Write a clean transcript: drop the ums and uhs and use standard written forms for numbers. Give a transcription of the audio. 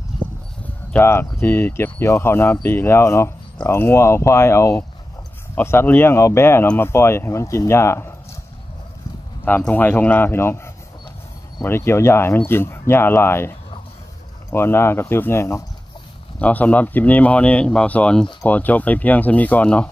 จากที่เก็บเกี่ยวข้าวนาปีแล้วเนาะ ก็เอางัวเอาควาย เอาสัตว์เลี้ยง เอาแบ้เนาะ มาปล่อยให้มันกินหญ้า ตามทุ่งไร่ทุ่งนาพี่น้อง บ่ได้เกี่ยวหญ้าให้มันกิน หญ้าหลาย เพราะว่านาก็ตึบแน่เนาะ เอา สำหรับคลิปนี้มาฮอดนี้ บ่าวสอนขอจบไปเพียงส่ำนี้ก่อนเนาะ